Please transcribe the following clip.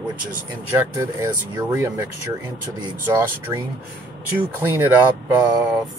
Which is injected as urea mixture into the exhaust stream to clean it up.